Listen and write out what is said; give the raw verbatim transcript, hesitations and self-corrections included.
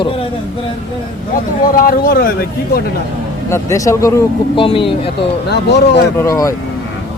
এত বড় আর বড় হয় ভাই, কি করে না? না, দেশাল গরু খুব কমই এত না, বড় হয়। বড় টড় হয়।